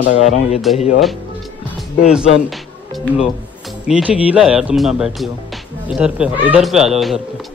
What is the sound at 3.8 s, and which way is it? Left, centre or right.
Speech, centre.